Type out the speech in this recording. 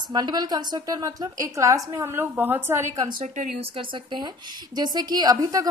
Multiple constructor मतलब एक class में हम लोग बहुत सारे कंस्ट्रक्टर यूज कर सकते हैं। जैसे कि अभी तक।